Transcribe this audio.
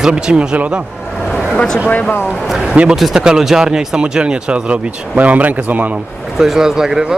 Zrobić im może loda? Chyba cię pojebało. Nie, bo to jest taka lodziarnia i samodzielnie trzeba zrobić, bo ja mam rękę złamaną. Ktoś nas nagrywa?